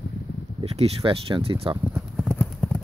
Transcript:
És kis fashion cica.